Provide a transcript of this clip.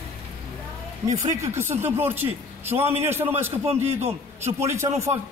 Mi-e frică că se întâmplă orice. Și oamenii ăștia nu mai scăpăm de ei, domn. Și poliția nu fac.